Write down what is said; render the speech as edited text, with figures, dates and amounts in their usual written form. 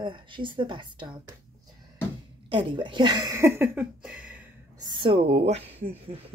She's the best dog. Anyway, so.